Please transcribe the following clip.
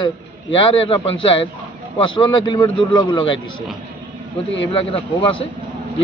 ইয়াৰ এটা পঞ্চায়ত 55 কিলোমিটাৰ দূৰ লগাই দিছে। গতিকে এইবিলাক এটা ক্ষোভ আছে।